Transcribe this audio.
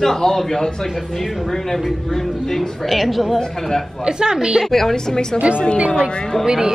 Not all of you all. It's like a few ruin every ruin things for Angela. It's kind of that philosophy. It's not me. Wait, I want to see myself. Do something witty.